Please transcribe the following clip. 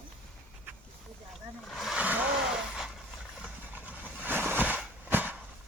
जागा नाही. हो.